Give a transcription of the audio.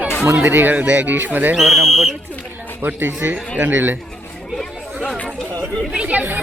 മുന്തിരികൾ ഗ്രീഷ്മതെ ഒരെണ്ണം പൊട്ടിച്ച് കണ്ടില്ലേ?